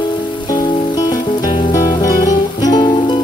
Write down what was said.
(no speech)